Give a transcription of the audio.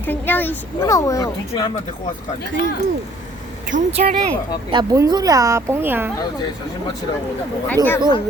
굉장히 시끄러워요. 둘 중에 한 명 데리고 갔을 거 아니야. 그리고 경찰에 야, 뭔 소리야, 뻥이야. 나도 쟤 정신 맞추라고 데리고 갔 아니야. 그리고 그걸.